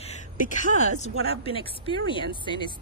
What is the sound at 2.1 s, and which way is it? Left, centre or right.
Speech, left.